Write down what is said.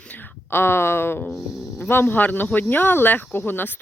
А вам гарного дня, легкого настрою.